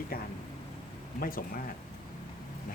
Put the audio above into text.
การ ไม่สมมาตร